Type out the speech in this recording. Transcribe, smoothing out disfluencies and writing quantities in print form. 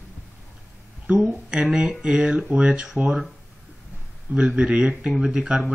2NaAlOH4 will be reacting with the carbon